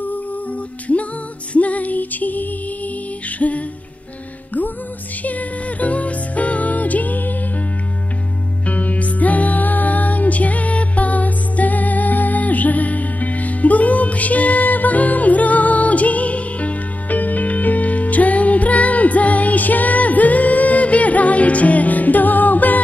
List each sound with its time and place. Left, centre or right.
1.5 s music: left
5.2 s music: left
8.6 s music: left